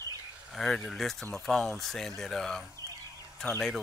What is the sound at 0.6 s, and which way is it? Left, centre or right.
Speech, centre.